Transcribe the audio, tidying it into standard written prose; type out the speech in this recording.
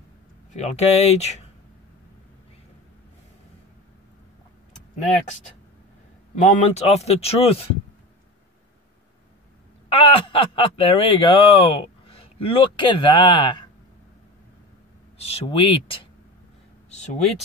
Fuel gauge. Next. Moment of the truth. Ah, there we go. Look at that. Sweet. Sweet.